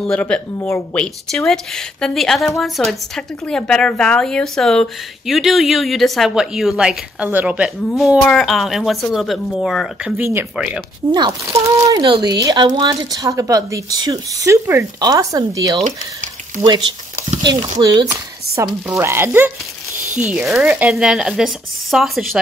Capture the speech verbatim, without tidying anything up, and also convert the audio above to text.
Little bit more weight to it than the other one, so it's technically a better value. So you do you, you decide what you like a little bit more, um, and what's a little bit more convenient for you. Now, finally, I want to talk about the two super awesome deals, which includes some bread here and then this sausage.